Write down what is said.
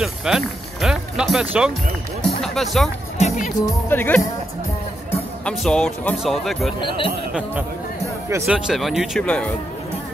Fan. Huh? Not a bad song. Not a bad song. Very good. I'm sold. I'm sold. They're good. I'm gonna search them on YouTube later on.